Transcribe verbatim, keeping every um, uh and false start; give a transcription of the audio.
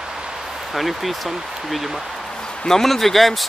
Олимпийцам, видимо. Но мы надвигаемся.